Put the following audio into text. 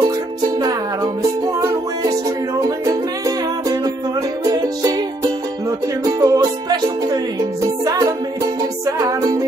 Kryptonite on this one-way street, only a man in a funny red sheet, looking for special things inside of me, inside of me.